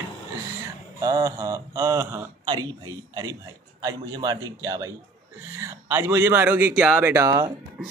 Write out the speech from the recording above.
हाँ हाँ, अरे भाई, अरे भाई, आज मुझे मार दे क्या भाई, आज मुझे मारोगे क्या बेटा?